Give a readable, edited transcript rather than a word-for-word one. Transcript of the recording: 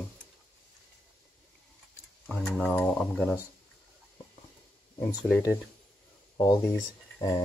And now I'm gonna insulate it all these.